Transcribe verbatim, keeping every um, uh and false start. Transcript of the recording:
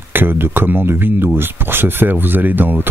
de commande Windows. Pour ce faire, vous allez dans votre